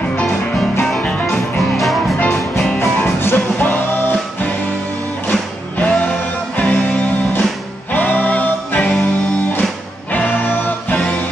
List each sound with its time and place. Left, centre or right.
1.6 s music: centre
3.0 s music: left
3.5 s music: left
10.1 s music: left